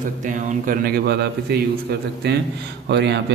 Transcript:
सकते हैं। ऑन करने के बाद आप इसे यूज़ कर सकते हैं। और यहाँ पे।